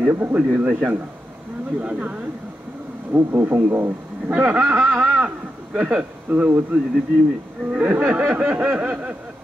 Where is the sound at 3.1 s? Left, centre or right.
Right.